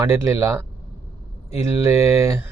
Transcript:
ಮಾಡಿರಲಿಲ್ಲ ಇಲ್ಲಿ.